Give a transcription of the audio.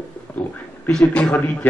Tuh, Siti Khadijah.